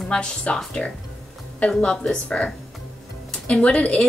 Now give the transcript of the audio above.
Much softer. I love this fur. And what it